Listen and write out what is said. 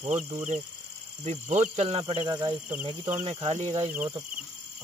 बहुत दूर है, अभी बहुत चलना पड़ेगा गाइस। तो मैगी तो हमने खा ली है गाइस, वो तो।